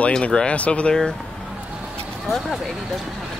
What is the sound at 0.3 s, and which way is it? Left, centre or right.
Speech, centre.